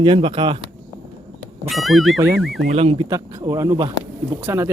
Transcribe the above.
Yan, baka pwede pa yan kung walang bitak o ano ba. Ibuksan natin.